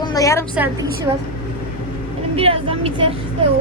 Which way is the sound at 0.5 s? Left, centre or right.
Centre.